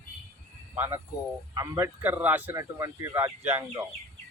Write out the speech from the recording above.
మనకు అంబేద్కర్ రాసినటువంటి రాజ్యాంగం.